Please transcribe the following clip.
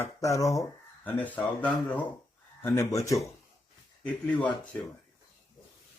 જાગતા રહો અને સાવધાન રહો અને બચો, એટલી વાત છે મારી.